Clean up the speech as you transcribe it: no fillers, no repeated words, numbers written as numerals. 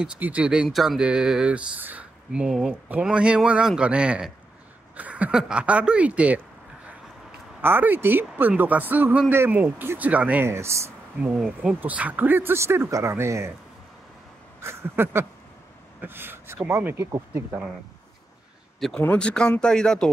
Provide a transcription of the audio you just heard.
基地連チャンです。もう、この辺はなんかね、歩いて1分とか数分でもう基地がね、もうほんと炸裂してるからね。しかも雨結構降ってきたな。で、この時間帯だと、